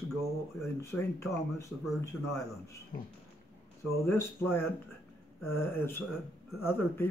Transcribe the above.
Ago in St. Thomas, the Virgin Islands. So this plant, as other people.